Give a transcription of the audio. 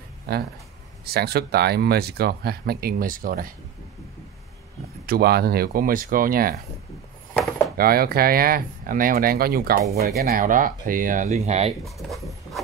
Đó. Sản xuất tại Mexico ha, made in Mexico đây. Chuba thương hiệu của Mexico nha. Rồi ok ha, anh em mà đang có nhu cầu về cái nào đó thì liên hệ.